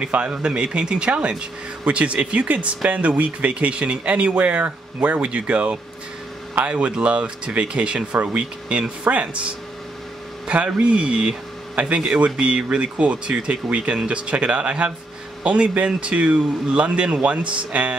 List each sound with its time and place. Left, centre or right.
0.0 s speech: right
8.1 s speech: right
10.5 s speech: right